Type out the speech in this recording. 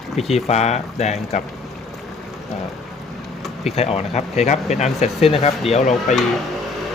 พริกชี้ฟ้าแดงกับ พริกไทยอ่อนนะครับโอเคครับเป็นอันเสร็จสิ้นนะครับ เดี๋ยวเราไป